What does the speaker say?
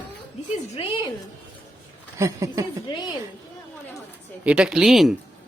This is drain, this is drain মনে হচ্ছে। এটা ক্লিন।